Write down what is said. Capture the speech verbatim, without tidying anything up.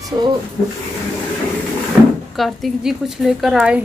सो, Kartik ji कुछ लेकर आए।